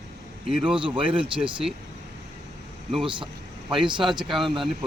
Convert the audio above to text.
ఈరోజు వైరల్ చేసి నువ్వు పైశాచిక ఆనందాన్ని.